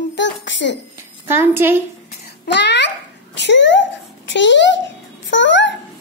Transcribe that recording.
Books. Count చేయి. 1, 2, 3, 4.